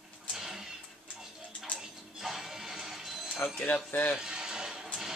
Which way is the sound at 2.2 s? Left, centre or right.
Centre.